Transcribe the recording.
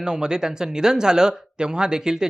मध्ये त्यांचं निधन झालं तेव्हा देखील ते.